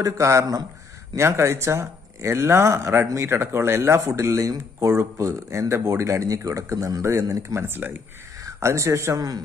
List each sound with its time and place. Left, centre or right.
0.0 s speech: right
7.6 s speech: right
9.1 s speech: right